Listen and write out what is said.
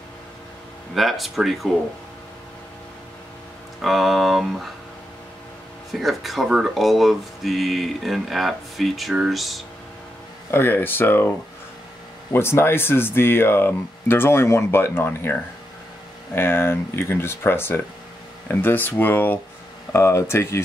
That's pretty cool. I think I've covered all of the in-app features. Okay, so what's nice is there's only one button on here, and you can just press it, and this will take you